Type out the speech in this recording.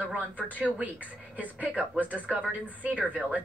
The run for 2 weeks. His pickup was discovered in Cedarville.